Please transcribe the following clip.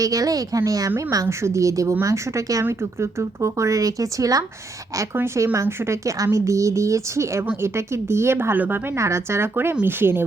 গেলে এখানে আমি মাংস দিয়ে দেব। মাংসটাকে আমি টুকরো টুকরো করে রেখেছিলাম, এখন সেই মাংসটাকে আমি দিয়ে দিয়েছি এবং এটাকে দিয়ে ভালোভাবে নাড়াচাড়া করে মিশিয়ে নেব।